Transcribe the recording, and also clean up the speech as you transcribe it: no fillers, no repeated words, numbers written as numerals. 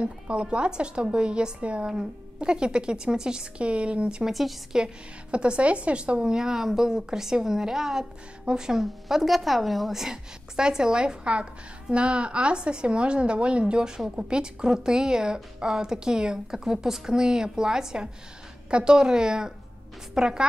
Покупала платье, чтобы если какие-то такие тематические или не тематические фотосессии, чтобы у меня был красивый наряд. В общем, подготавливалась. Кстати, лайфхак. На Асосе можно довольно дешево купить крутые, такие, как выпускные платья, которые в прокате.